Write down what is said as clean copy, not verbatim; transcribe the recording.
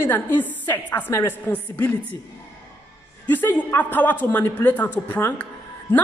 An insect as my responsibility. You say you have power to manipulate and to prank. Now.